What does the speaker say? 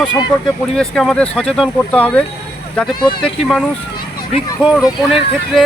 সম্পর্কে পরিবেশকে আমাদের সচেতন করতে হবে, যাতে প্রত্যেকটি মানুষ বৃক্ষ রোপণের ক্ষেত্রে।